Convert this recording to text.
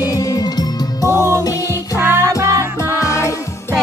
ปูมีขามากมาย